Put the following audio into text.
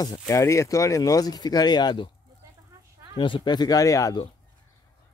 É areia tão arenosa que fica areado. Nosso pé fica areado.